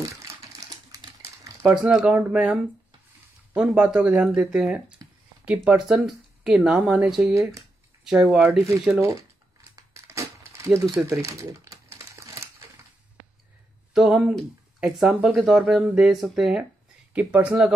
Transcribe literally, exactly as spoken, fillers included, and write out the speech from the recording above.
Personal account में हम उन बातों का ध्यान देते हैं कि पर्सन के नाम आने चाहिए, चाहे वो आर्टिफिशियल हो या दूसरे तरीके के। तो हम एग्जाम्पल के तौर पे हम दे सकते हैं कि पर्सनल अकाउंट।